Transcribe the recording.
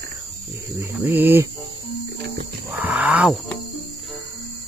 Wih, wih, wih. Wow.